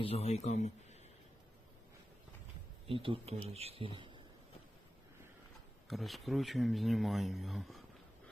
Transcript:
З гайками. І тут теж 4. Розкручуємо, знімаємо його.